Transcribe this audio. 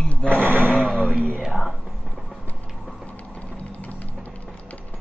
Oh yeah.